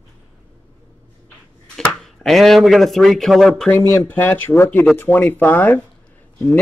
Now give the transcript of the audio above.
And we got a three-color premium patch rookie to 25.